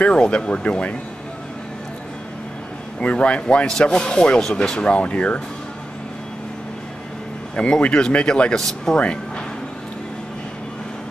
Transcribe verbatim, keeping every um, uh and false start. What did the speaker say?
Ferrule that we're doing. And we wind several coils of this around here. And what we do is make it like a spring.